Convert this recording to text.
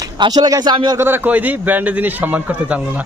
আসলে গাইস আমি ওর কথাটা কই দিই, ব্র্যান্ডের জিনিস সম্মান করতে জানলো না।